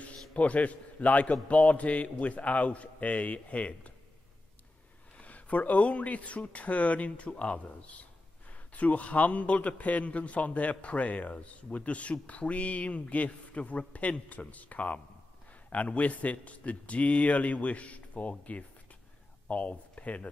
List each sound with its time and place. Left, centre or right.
0.0 s a man's voice: left
5.1 s a man's voice: left